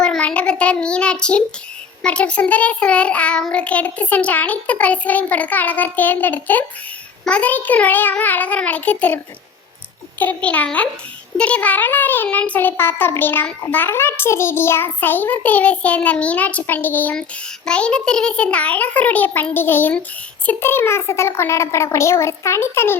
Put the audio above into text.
ஒரு மண்டபத்தில் மீனாட்சி மற்றும் சுந்தரேஸ்வரர் அவங்களுக்கு எடுத்து சென்ற அனைத்து பரிசுகளையும் கொடுக்க அழகர் தேர்ந்தெடுத்து மதுரைக்கு நுழையாமல் அழகர் மலைக்கு திருப்பினாங்க. இதோடைய வரலாறு என்னன்னு சொல்லி பார்த்தோம் அப்படின்னா, வரலாற்று ரீதியாக சைவ பிரிவை சேர்ந்த மீனாட்சி பண்டிகையும் வைண பிரிவை சேர்ந்த அழகருடைய பண்டிகையும் சித்திரை மாசத்தில் கொண்டாடப்படக்கூடிய ஒரு தனித்தனி.